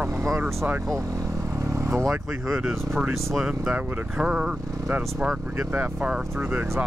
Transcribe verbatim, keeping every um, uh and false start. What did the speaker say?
From a motorcycle, the likelihood is pretty slim that would occur, that a spark would get that far through the exhaust.